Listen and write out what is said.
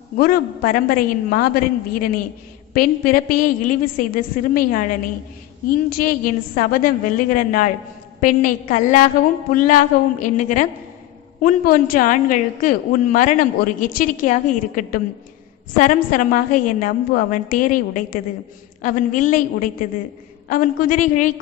குரு பரம்பரையின் மாபெரும் வீரனே, பெண் பிறப்பையே இழிவு செய்த சிறுமையாளனே, இன்றே என் சபதம் வெல்லுகிற நாள். பெண்ணை கல்லாகவும் புல்லாகவும் எண்ணுகிற உன் போன்ற ஆண்களுக்கு உன் மரணம் ஒரு எச்சரிக்கையாக இருக்கட்டும். சரம் சரமாக என் அம்பு அவன் தேரை உடைத்தது, அவன் வில்லை உடைத்தது, அவன் குதிரைகளை.